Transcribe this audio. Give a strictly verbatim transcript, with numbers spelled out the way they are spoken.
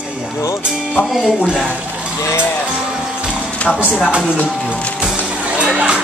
Kaya, pag umuulan, Yes. Tapos sira ang lulod nyo.